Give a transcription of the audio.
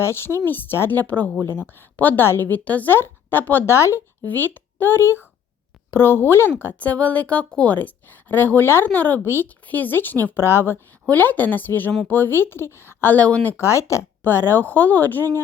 Безпечні місця для прогулянок, подалі від озер та подалі від доріг. Прогулянка – це велика користь. Регулярно робіть фізичні вправи, гуляйте на свіжому повітрі, але уникайте переохолодження.